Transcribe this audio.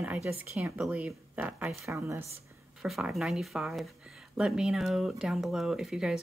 I just can't believe that I found this for $5.95. Let me know down below if you guys